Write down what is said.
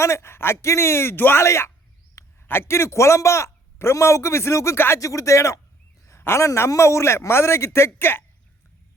அக்கினி ஜுவாலையா, அக்கினி குழம்பா பிரம்மாவுக்கும் விஷ்ணுவுக்கும் காட்சி கொடுத்த இடம். ஆனால் நம்ம ஊரில் மதுரைக்கு தெற்க.